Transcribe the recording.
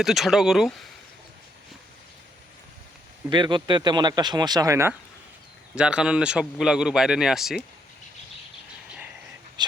যেহেতু ছোট গরু বের করতে তেমন একটা সমস্যা হয় না, যার কারণে সবগুলা গরু বাইরে নিয়ে আসছি।